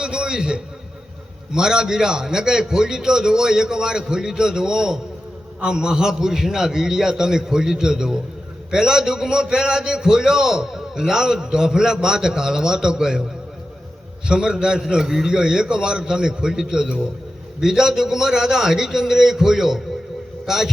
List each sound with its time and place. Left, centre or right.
0.0 s a sound: right
1.5 s a man's voice: centre
14.3 s a man's voice: centre